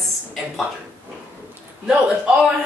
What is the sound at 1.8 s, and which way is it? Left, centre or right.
Speech, centre.